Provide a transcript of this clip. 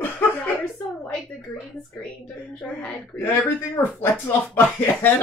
Yeah, you're so white. The green screen turns your head green. Yeah, everything reflects off my head.